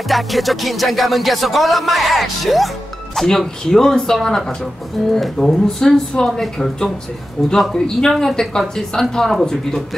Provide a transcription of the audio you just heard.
딱해져 긴장감은 계속 all of my action. 진혁이 귀여운 썰 하나 가져왔거든. 너무 순수함의 결정체야. 고등학교 1학년 때까지 산타 할아버지를 믿었대.